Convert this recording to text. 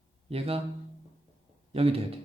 얘가 0이 돼야 돼.